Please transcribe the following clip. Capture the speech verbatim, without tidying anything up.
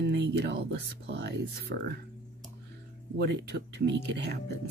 And they get all the supplies for what it took to make it happen.